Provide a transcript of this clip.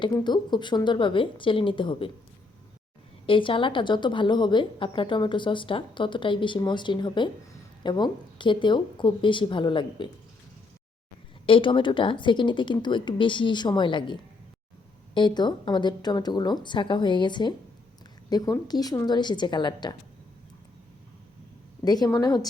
এটা কিন্তু খুব সুন্দরভাবে চেলে নিতে হবে। এই চালাটা যত ভালো হবে আপনার টমেটো সসটা ততটাই বেশি মসৃণ হবে এবং খেতেও খুব বেশি ভালো লাগবে। এই টমেটোটা সেঁকে নিতে কিন্তু একটু বেশি সময় লাগে। এই তো আমাদের টমেটোগুলো ছাঁকা হয়ে গেছে। দেখুন কি সুন্দর এসেছে কালারটা, দেখে মনে হচ্ছে।